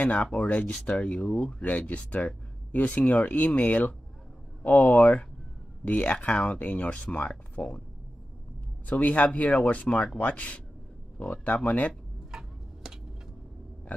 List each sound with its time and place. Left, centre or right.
0.0 s speech: left
8.8 s speech: left
12.3 s tick-tock: centre